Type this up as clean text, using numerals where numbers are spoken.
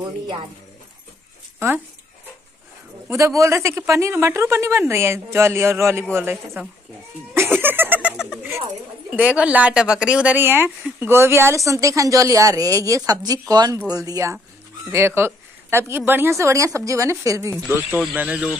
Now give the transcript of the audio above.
उधर बोल रहे थे कि पनीर मटर पनीर बन रही है, जॉली और रॉली बोल रहे थे सब। देखो लाट बकरी उधर ही है, गोभी आलू सुनते खान जॉली, अरे ये सब्जी कौन बोल दिया। देखो अब ये बढ़िया से बढ़िया सब्जी बने फिर भी। दोस्तों मैंने जो